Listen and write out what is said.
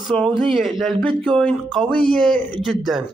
الصعودية للبيتكوين قوية جدا.